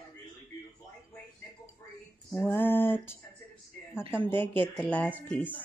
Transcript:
What? How come they get the last piece?